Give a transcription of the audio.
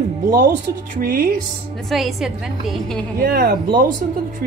Blows to the trees. That's why he said windy. Yeah, blows into the